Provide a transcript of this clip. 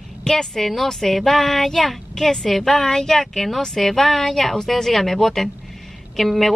Que se no se vaya, que se vaya, que no se vaya. Ustedes díganme, voten. Que me